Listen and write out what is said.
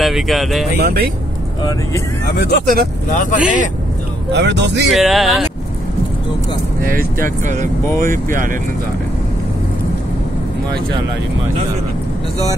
भी कर रहे हैं। भाई और ये हमें दोस्त है ना, हमें दोस्त नहीं है। मेरा चेक करो, बहुत ही प्यारे नज़ारे, माशाअल्लाह जी माशाअल्लाह।